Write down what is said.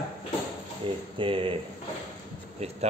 Está.